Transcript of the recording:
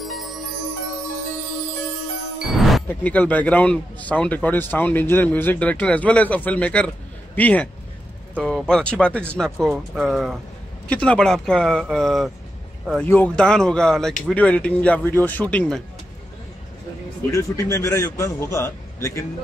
Technical background, sound recording, sound engineer, music director as well as a film maker भी हैं, तो बहुत अच्छी बात है जिसमें आपको कितना बड़ा आपका योगदान होगा like video editing या वीडियो शूटिंग में? वीडियो शूटिंग में मेरा योगदान होगा, लेकिन।